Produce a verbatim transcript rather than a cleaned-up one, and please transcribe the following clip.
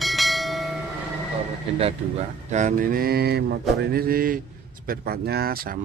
Motor Legenda dua. Dan ini motor ini sih spare partnya sama.